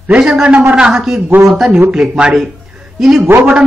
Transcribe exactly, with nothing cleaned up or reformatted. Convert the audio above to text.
Ration card ನಂಬರ್ನ ಹಾಕಿ ಗೋ ಅಂತ ನೀವು ಕ್ಲಿಕ್ ಮಾಡಿ. ಇಲ್ಲಿ ಗೋ ಬಟನ್.